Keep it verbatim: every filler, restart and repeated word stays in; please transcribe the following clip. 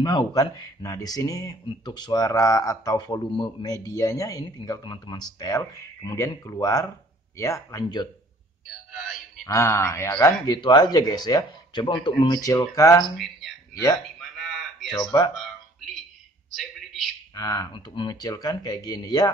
Mau kan? Nah, di sini untuk suara atau volume medianya ini tinggal teman-teman setel, kemudian keluar ya, lanjut. Nah, ya kan, gitu aja guys ya. Coba untuk mengecilkan ya. Coba. Nah, untuk mengecilkan kayak gini ya.